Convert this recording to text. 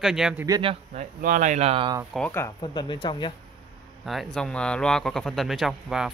Kênh nhà em thì biết nhá. Đấy, loa này là có cả phân tần bên trong nhá. Đấy, dòng loa có cả phân tần bên trong và.